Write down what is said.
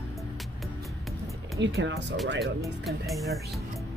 You can also write on these containers.